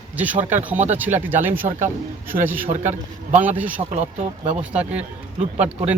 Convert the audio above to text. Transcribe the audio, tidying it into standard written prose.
যে সরকার ক্ষমতা ছিল একটি জালিম সরকার, স্বৈরাচারী সরকার, বাংলাদেশের সকল অর্থ ব্যবস্থাকে লুটপাট করে।